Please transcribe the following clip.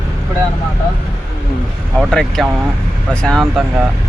ఇప్పుడే అనమాట అవుటర్ ఎక్కాము ప్రశాంతంగా.